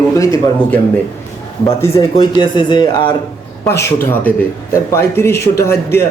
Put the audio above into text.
উঠাইতে পারবো কেমনে? বাতিজাই কইতে আছে যে আর 500 টাকা দেবে, তাই 3500 টাকা দিয়ে।